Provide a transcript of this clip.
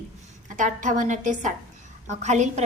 आता 58 ते 60. खालील.